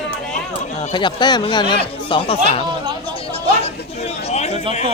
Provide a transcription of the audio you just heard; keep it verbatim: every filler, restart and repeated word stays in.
อ่าขยับแต้มเหมือนกันครับสองต่อสาม